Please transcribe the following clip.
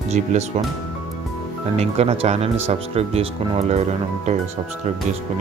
G+1. And ఇంకా నా ఛానల్ని సబ్స్క్రైబ్ చేసుకున్న వాళ్ళు ఎవరైనా ఉంటే సబ్స్క్రైబ్ చేసుకుని.